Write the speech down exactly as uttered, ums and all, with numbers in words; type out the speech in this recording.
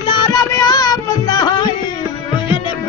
रब आप सहाई।